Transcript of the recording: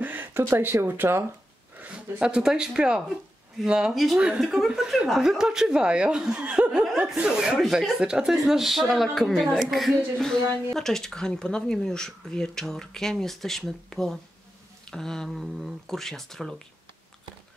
Tutaj się uczą, a tutaj śpią. No. Nie śpią, tylko wypoczywają. Wypoczywają. Relaksują się. Backstage. A to jest nasz ala kominek. No cześć kochani, ponownie my już wieczorkiem jesteśmy po kursie astrologii.